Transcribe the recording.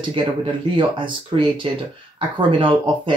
Together with a Leo has created a criminal offense.